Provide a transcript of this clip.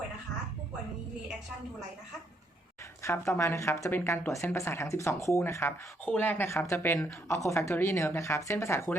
วยนะคะ ผู้ป่วยมี reaction to light นะคะ ครับ ต่อมานะครับจะเป็นการตรวจเส้นประสาททั้ง 12 คู่นะครับ คู่แรกนะครับจะเป็น olfactory nerve นะครับ เส้นประสาทคู่